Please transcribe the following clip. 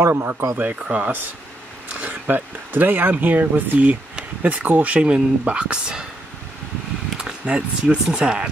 Watermark all the way across. But today I'm here with the Mythical Shaymin box. Let's see what's inside.